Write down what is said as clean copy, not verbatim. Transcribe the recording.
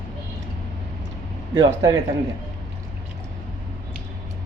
ಇದು ಹೊಸ್ದಾಗೈತೆ ಅಂಗಡಿ.